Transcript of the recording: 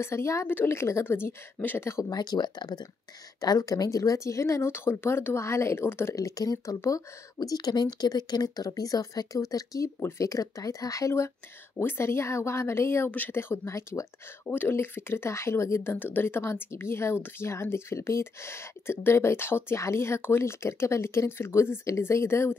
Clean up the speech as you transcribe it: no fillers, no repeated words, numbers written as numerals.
سريعة، بتقول لِك الغدوة دي مش هتاخد معاكِ وقت أبدًا. تعالوا كمان دلوقتي هنا ندخل برضو على ال order اللي كانت طالباه، ودي كمان كده كانت ترابيزة فك وتركيب، والفكرة بتاعتها حلوة وسريعة وعملية ومش هتاخد معاكِ وقت، وبتقول لِك فكرتها حلوة جدًا، تقدري طبعًا تجيبيها وتضيفيها عندِك في البيت، تقدري بقى تحطي عليها كل الكركبة اللي كانت في الجزء اللي زي ده.